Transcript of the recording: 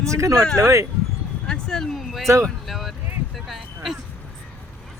Chicken वाटलं होय. असेल मुंबई म्हटल्यावर इथं काय.